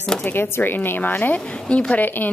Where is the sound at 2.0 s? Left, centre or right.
Left.